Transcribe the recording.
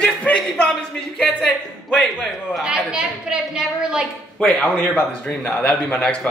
Just pinky promised me. You can't say, wait. I had a dream. But I've never like. Wait, I want to hear about this dream now. That'd be my next question.